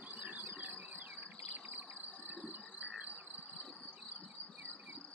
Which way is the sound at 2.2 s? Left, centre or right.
Right.